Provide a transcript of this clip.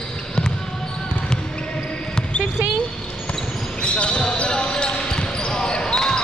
15.